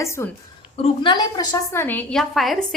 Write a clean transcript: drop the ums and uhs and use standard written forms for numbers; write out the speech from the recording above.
असून रुग्णालय प्रशासनाने या फायर.